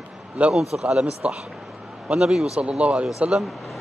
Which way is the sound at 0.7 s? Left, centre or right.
Centre.